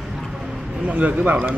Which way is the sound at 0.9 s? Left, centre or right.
Right.